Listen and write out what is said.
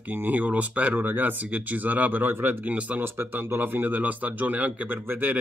Io lo spero, ragazzi, che ci sarà, però i Friedkin stanno aspettando la fine della stagione anche per vedere.